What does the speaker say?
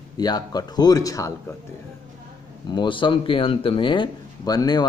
या कठोर छाल कहते हैं। मौसम के अंत में बनने।